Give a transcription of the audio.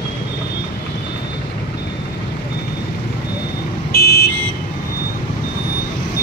(no speech)